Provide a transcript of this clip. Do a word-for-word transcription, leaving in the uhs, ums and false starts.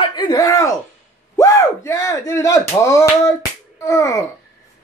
In hell! Woo! Yeah, did it that hard! Ugh.